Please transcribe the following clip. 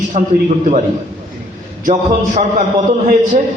তৈরি করতে পারি। যখন সরকার পতন হয়েছে।